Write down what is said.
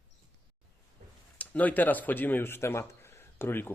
No i teraz wchodzimy już w temat królików.